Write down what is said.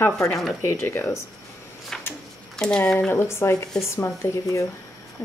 How far down the page it goes. And then it looks like this month they give you a